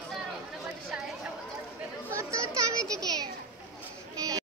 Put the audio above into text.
Foto食べてけ。